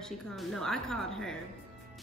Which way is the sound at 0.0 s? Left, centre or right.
Centre.